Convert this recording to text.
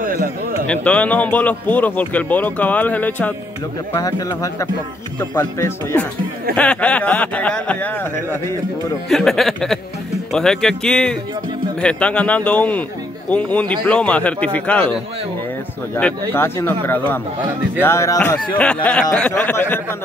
Entonces no son bolos puros, porque el bolo cabal se le echa. Lo que pasa es que nos falta poquito para el peso ya. Casi vamos llegando ya, hacerlo así, puro, puro. O sea que aquí se están ganando un diploma certificado. Eso ya, casi nos graduamos. La graduación va a ser cuando